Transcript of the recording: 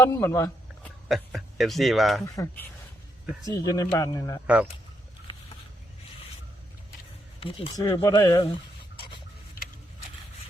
มันว่า FC มา ซี่อยู่ในบ้านนี่แหละ ครับ มันสิซื้อบ่ได้อะ